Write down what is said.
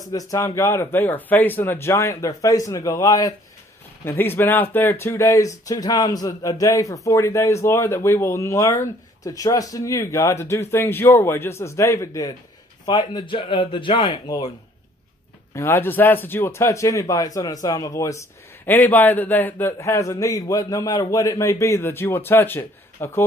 This time, God, if they are facing a giant, they're facing a Goliath, and he's been out there 2 days, 2 times a day for 40 days, Lord, that we will learn to trust in you, God, to do things your way, just as David did, fighting the giant, Lord. And I just ask that you will touch anybody that's under the sound of my voice, anybody that has a need, no matter what it may be, that you will touch it according